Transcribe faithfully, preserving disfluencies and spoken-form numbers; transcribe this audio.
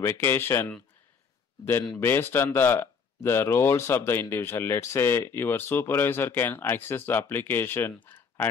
Vacation, then based on the, the roles of the individual, let's say your supervisor can access the application.